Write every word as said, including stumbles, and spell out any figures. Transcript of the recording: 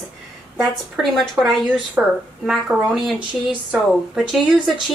That's pretty much what I use for macaroni and cheese. So, but you use the cheese.